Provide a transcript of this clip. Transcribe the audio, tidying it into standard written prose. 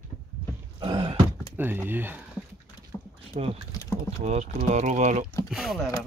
اييه شوف تبارك الله روبالو.